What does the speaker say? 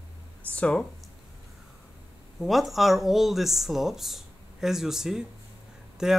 So, what are all these slopes? As you see, they